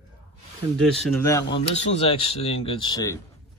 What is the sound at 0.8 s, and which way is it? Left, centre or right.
Speech, centre.